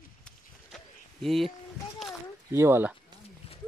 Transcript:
ये वाला।